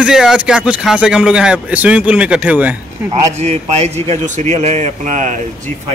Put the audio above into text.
जी आज क्या कुछ खास है कि हम लोग यहाँ स्विमिंग पूल में इकट्ठे हुए हैं? आज पाई जी का जो सीरियल है अपना जी5।